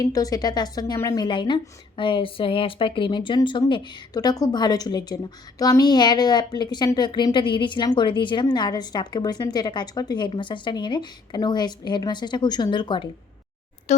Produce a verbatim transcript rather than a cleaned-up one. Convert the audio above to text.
তো সেটা তার সঙ্গে আমরা মেলাই না হেয়ার স্পা ক্রিমের জন্য সঙ্গে, তো ওটা খুব ভালো চুলের জন্য। তো আমি হেয়ার অ্যাপ্লিকেশানটা ক্রিমটা দিয়ে দিয়েছিলাম, করে দিয়েছিলাম। আর স্টাফকে বলেছিলাম তুই একটা কাজ কর, তুই হেড ম্যাসাজটা নিয়ে নে, কেন ও হেড ম্যাসাজটা খুব সুন্দর করে। তো।